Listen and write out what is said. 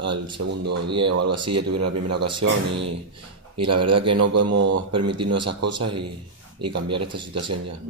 Al segundo 10 o algo así ya tuvieron la primera ocasión y la verdad que no podemos permitirnos esas cosas y cambiar esta situación ya.